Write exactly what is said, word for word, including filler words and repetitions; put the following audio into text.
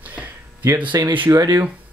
If you have the same issue I do,